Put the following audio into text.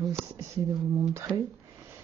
Je vais essayer de vous montrer.